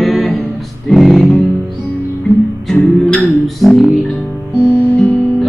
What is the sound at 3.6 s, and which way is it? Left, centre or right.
Music, centre.